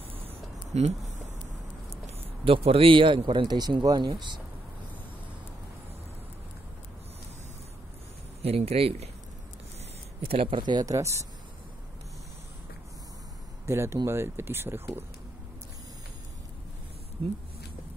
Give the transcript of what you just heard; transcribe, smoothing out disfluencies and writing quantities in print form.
Dos por día en 45 años. Era increíble. Esta es la parte de atrás de la tumba del Petiso Orejudo.